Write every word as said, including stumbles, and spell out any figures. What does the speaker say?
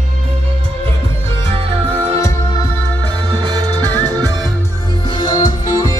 Que te quiero. Pacto con Dios hicimos tú.